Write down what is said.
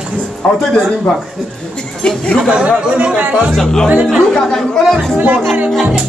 I'll take the ring back. Look at her, don't look at Pastor. Look at her, only respond.